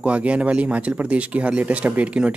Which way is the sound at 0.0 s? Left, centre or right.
Right.